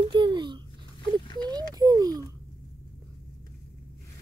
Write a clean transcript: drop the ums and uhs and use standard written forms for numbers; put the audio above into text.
Doing? What are you doing?